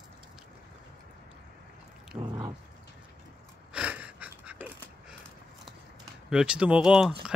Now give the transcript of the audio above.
멸치도 먹어.